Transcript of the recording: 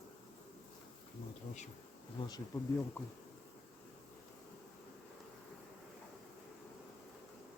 Мать вашу, з вашою побілкою.